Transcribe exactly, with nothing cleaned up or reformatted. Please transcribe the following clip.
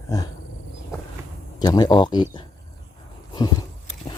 ยังไม่ออกอีก